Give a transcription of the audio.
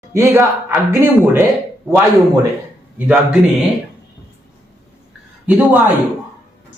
ಈಗ ಅಗ್ನಿ ಮೂಲೆ, ವಾಯು ಮೂಲೆ. ಇದು ಅಗ್ನಿ, ಇದು ವಾಯು.